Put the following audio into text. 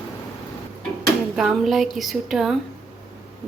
গামলায় কিছুটা।